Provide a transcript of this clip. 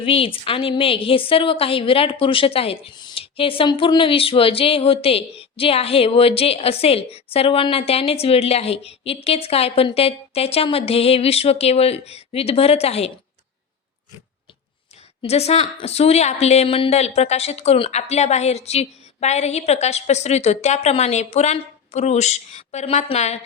वीज आणि मेघ हे सर्व काही विराट पुरुषच आहेत. हे संपूर्ण विश्व जे होते, जे आहे व जे असेल सर्वांना त्यानेच वेढले आहे. इतकेच काय, पण त्याच्यामध्ये हे विश्व केवळ वीतभरच आहे. जसा सूर्य आपले मंडल प्रकाशित करून आपल्या बाहेरही प्रकाश पसरवितो, त्याप्रमाणे पुराण पुरुष परमात्मा.